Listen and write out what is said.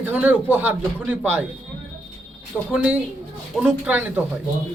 এই ধরনের উপহার যখনই পাই তখনই অনুপ্রাণিত হয়।